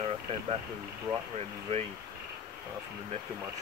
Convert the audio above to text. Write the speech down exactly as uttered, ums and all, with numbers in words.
I came back with this bright red V uh, from the neck of my